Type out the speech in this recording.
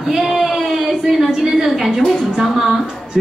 耶！所以呢，今天这个感觉会紧张吗？